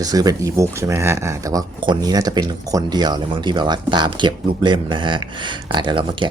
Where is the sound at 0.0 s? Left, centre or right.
Centre.